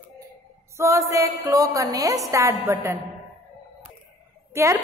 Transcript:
શું હશે? ક્લોક અને સ્ટાર્ટ બટન. ત્યાર.